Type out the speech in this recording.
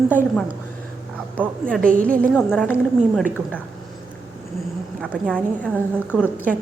എന്തായാലും വേണം. അപ്പോൾ ഡെയിലി അല്ലെങ്കിൽ ഒന്നരാടെങ്കിലും മീൻ മേടിക്കും കേട്ടോ. അപ്പം ഞാൻ അതൊക്കെ വൃത്തിയാക്കി.